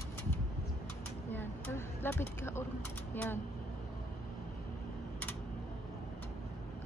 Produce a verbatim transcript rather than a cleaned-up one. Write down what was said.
Yan. Tara, lapit ka, Orm. Yan.